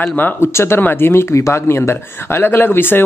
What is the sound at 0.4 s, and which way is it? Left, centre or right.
Speech, left.